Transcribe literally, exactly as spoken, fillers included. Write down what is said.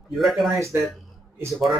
You recognize that it's a quadratic.